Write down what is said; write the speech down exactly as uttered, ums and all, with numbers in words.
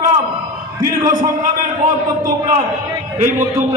দীর্ঘ সংগ্রামের পর মধ্যমগ্রাম, এই মধ্যমগ্রাম।